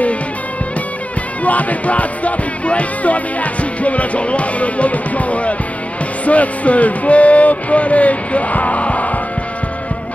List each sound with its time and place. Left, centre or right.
1.4 s music: left